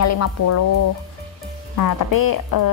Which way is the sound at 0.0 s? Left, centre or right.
Left.